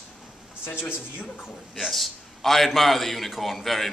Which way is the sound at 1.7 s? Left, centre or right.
Centre.